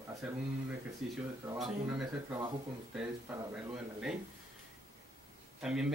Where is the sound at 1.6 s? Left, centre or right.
Centre.